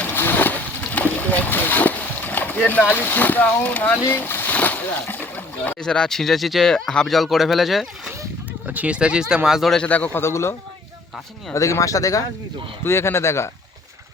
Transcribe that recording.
ये नाली छीन रहा हूँ, नाली। এছাড়া ছিঁচে ছিঁচে হাফ জল করে ফেলেছে। ছিঁচতে ছিঁচতে মাছ ধরেছে, দেখো কতগুলো। দেখি মাছটা দেখা, তুই এখানে দেখা।